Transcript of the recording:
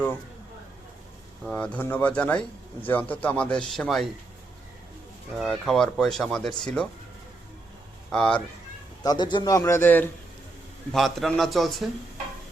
ধন্যবাদ জানাই যে অন্তত আমাদের সেমাই খাওয়ার পয়সা আমাদের ছিল। আর তাদের জন্য আমাদের ভাত রান্না চলছে।